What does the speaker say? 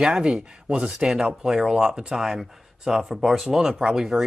Xavi was a standout player a lot of the time. So for Barcelona, probably very